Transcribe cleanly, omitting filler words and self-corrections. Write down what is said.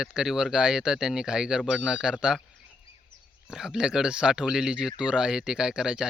शेतकरी वर्ग आहे तर त्यांनी घाई गडबड न करता आपल्याकडे साठवलेली जी तूर आहे ते काय करायचे.